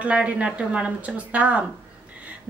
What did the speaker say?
మాట్లాడినట్టు మనం చూస్తాం.